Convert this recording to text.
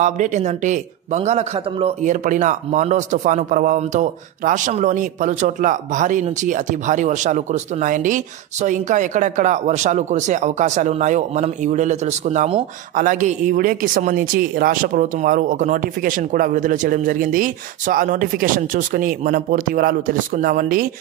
Update ఏంటంటే, బంగాళాఖాతంలో ఏర్పడిన మాండోస్ తుఫాను ప్రభావంతో రాష్ట్రంలోని పలు చోట్ల భారీ నుంచి అతి భారీ వర్షాలు కురుస్తున్నాయండి. సో ఇంకా ఎక్కడెక్కడ వర్షాలు కురిసే అవకాశాలు ఉన్నాయో మనం ఈ వీడియోలో తెలుసుకుందాము. అలాగే ఈ వీడియోకి సంబంధించి రాష్ట్ర ప్రభుత్వం వారు ఒక నోటిఫికేషన్ కూడా విడుదల చేయడం జరిగింది. సో ఆ నోటిఫికేషన్ చూసుకుని మనం పూర్తి వివరాలు తెలుసుకుందామండి.